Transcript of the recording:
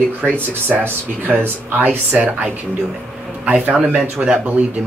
It creates success because I said I can do it. I found a mentor that believed in